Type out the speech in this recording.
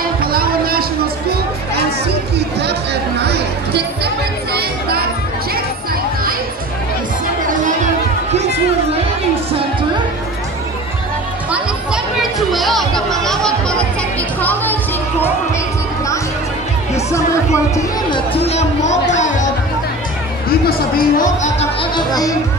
Palawan National School and City DepEd Night. December 10, that's Jet Side Night. December 11, Kingswood Learning Center. On December 12, the Palawan Polytechnic College Incorporated Night. December 14, the TM Mobile dito sa Baywalk at ang NFA.